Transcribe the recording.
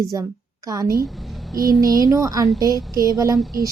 నిజం. కానీ ఈ నేను అంటే కేవలం ఈ.